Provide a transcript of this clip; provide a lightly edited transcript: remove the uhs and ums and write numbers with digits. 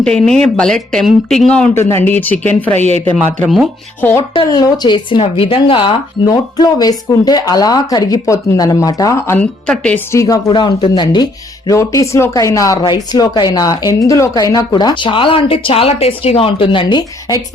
అంటేనే భలే టెంప్టింగ్ గా ఉంటుందండి ఈ చికెన్ ఫ్రై అయితే మాత్రము. హోటల్లో చేసిన విధంగా నోట్లో వేసుకుంటే అలా కరిగిపోతుంది అనమాట. అంత టేస్టీగా కూడా ఉంటుందండి. రోటీస్ లోకైనా, రైస్ లోకైనా, ఎందులోకైనా కూడా చాలా అంటే చాలా టేస్టీగా ఉంటుందండి.